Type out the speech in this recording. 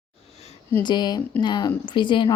যে ফ্রিজে।